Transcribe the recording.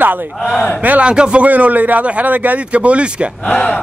Dhacday meel aan ka fogayn oo la yidhaahdo xerada gaadiidka booliiska.